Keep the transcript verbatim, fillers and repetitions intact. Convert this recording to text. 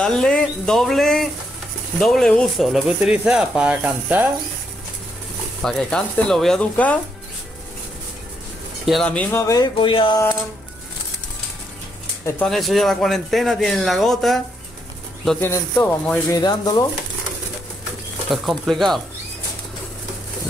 Darle doble, doble uso. Lo voy a utilizar para cantar, para que canten, lo voy a educar. Y a la misma vez voy a... Están hechos ya la cuarentena, tienen la gota, lo tienen todo. Vamos a ir mirándolo. Es complicado.